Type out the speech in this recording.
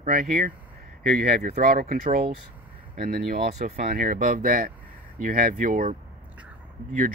Right here. Here you have your throttle controls, and then you also find here above that you have your